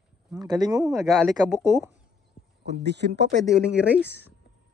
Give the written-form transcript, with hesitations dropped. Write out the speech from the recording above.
Galing oh, nag-aalikabok oh. Condition pa, pwede uling erase.